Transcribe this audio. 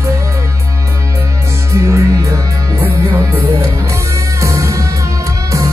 Hysteria when you're dead.